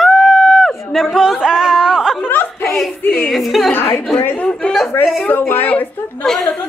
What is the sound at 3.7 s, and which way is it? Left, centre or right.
Speech, left.